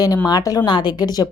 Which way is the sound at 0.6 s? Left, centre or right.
Left.